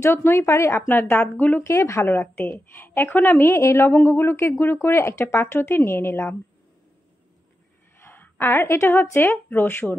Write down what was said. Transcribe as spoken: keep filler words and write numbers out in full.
যত্নই পারে আপনার দাঁতগুলোকে ভালো রাখতে। এখন আমি এই লবঙ্গগুলোকে গুঁড়ো করে একটা পাত্রতে নিয়ে নিলাম। আর এটা হচ্ছে রসুন।